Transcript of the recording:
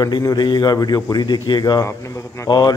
Continue रहिएगा, video पूरी देखिएगा। और।